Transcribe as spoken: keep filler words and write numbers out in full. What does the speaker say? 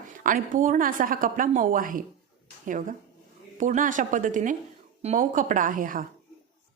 आणि पूर्ण असा हा कपडा मऊ आहे. हे बघा, पूर्ण अशा पद्धतीने मऊ कपडा आहे हा.